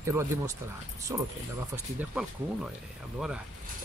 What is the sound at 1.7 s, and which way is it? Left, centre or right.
Speech, centre.